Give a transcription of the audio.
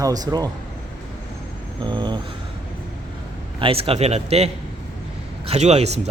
하우스로 아이스 카페 라떼 가져가겠습니다.